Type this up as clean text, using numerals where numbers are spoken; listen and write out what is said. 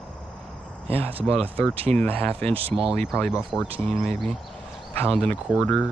Yeah, it's about a 13.5 inch smallie, probably about 14 maybe. Pound and a quarter.